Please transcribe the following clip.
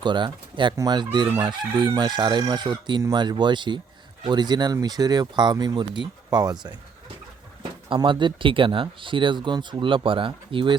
করা 1 মাস, 1.5 মাস, 2 মাস, 2.5 মাস ও 3 মাস বয়সী অরিজিনাল মিশরীয় ফাওমি মুরগি পাওয়া যায়। আমাদের ঠিকানা সিরাজগঞ্জ উল্লাপাড়া, ইউএস।